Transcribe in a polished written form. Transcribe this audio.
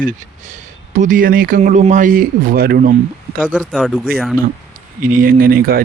പുതിയ നീക്കങ്ങളുമായി വരുണും തകർത്താടുകയാണ്. ഇനി എങ്ങനെ?